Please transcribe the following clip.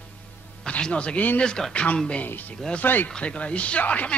私の責任ですから勘弁してください。これから一生懸命。